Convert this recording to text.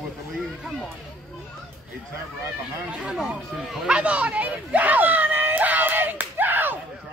With the lead. Come on. Aiden Cyber right behind him. Come on. Come on, Aiden, go! Come on, Aiden, go!